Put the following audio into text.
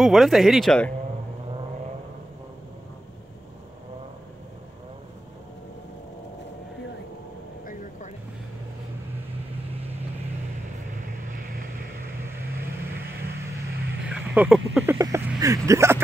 Ooh, what if they hit each other? Are you recording? Get out.